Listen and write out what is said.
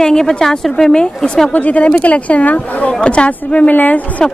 आएंगे 50 रुपए में। इसमें आपको जितना भी कलेक्शन है ना 50 रुपए मिला है सब।